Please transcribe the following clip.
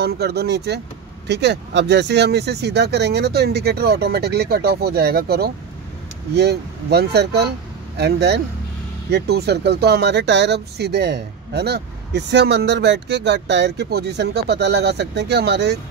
On कर दो नीचे, ठीक है। अब जैसे ही हम इसे सीधा करेंगे ना तो indicator automatically cut off हो जाएगा। करो ये 1 circle and then ये 2 सर्कल, तो हमारे टायर अब सीधे हैं, है ना। इससे हम अंदर बैठ के टायर की पोजीशन का पता लगा सकते हैं कि हमारे।